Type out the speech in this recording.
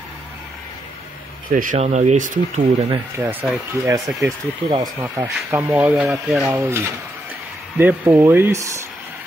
Fechando ali a estrutura, né? Que essa aqui é estrutural, senão a caixa fica mole a lateral ali. Depois.